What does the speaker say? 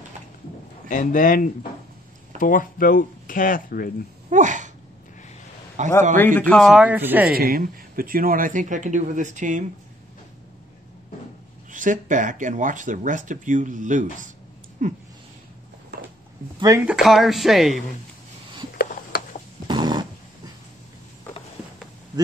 And then fourth vote, Catherine. Well, I thought I could do something for this team, but you know what I think I can do for this team? Sit back and watch the rest of you lose. Bring the car of shame.